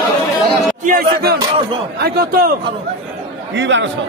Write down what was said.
কি আইছে কোন? আই কত? কি 1200?